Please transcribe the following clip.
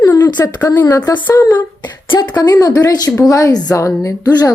Ну, це тканина та сама. Ця тканина, до речі, була із Занни. Дуже